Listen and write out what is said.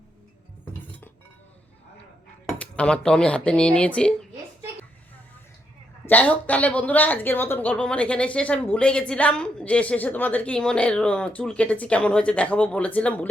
আমারটাও আমি হাতে নিয়ে নিয়েছি। যাই হোক তাহলে বন্ধুরা, আজকের মতন গল্প আমার এখানে শেষ। আমি ভুলে গেছিলাম যে শেষে তোমাদেরকে ইমনের চুল কেটেছি কেমন হয়েছে দেখাবো বলেছিলাম, ভুলে।